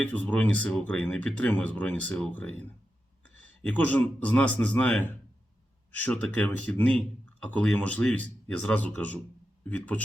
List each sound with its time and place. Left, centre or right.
0.1 s speech: centre